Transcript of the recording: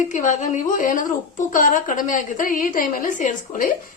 ಇವಾಗ ನೀವು ಏನಾದ್ರೂ ಉಪ್ಪು ಖಾರ ಕಡಿಮೆ ಆಗಿದ್ರೆ ಈ ಟೈಮಲ್ಲಿ ಸೇರಿಸ್ಕೊಳ್ಳಿ.